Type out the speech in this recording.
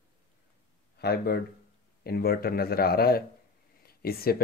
Hybrid inverter नज़र आ रहा है। इससे।